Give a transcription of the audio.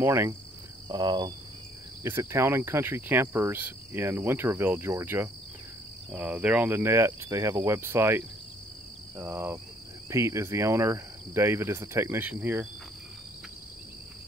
Morning. It's at Town and Country Campers in Winterville, Georgia. They're on the net. They have a website. Pete is the owner. David is the technician here.